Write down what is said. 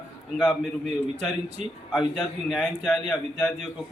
ఇంకా మీరు విచారించి ఆ విద్యార్థికి న్యాయం చేయాలి. ఆ విద్యార్థి యొక్క.